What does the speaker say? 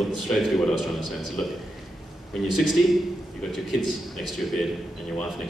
Straight through what I was trying to say. I said, look, when you're 60, you've got your kids next to your bed and your wife next